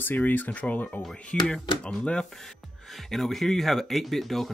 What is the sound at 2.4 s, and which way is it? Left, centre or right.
Speech, centre.